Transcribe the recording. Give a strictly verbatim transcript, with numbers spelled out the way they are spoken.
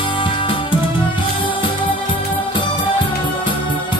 (no speech)